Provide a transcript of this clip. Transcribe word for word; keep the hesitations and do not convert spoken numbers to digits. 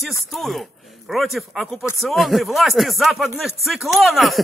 Протестую против оккупационной власти западных циклонов.